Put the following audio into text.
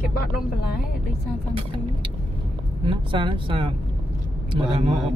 គេបោះដុំបន្លែដូចសាសាំទី ណាផ្សារហ្នឹងផ្សារមកថាមក។